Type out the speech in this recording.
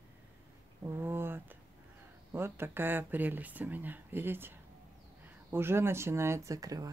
Вот. Вот такая прелесть у меня. Видите? Уже начинает закрывать.